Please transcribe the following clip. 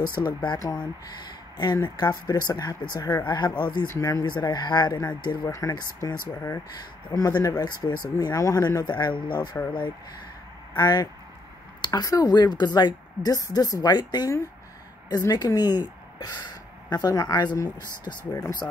To look back on. And God forbid if something happened to her, I have all these memories that I had and I did with her and experienced with her that my mother never experienced with me. And I want her to know that I love her. Like, I feel weird because like this white thing is making me, I feel like my eyes are just weird. I'm sorry.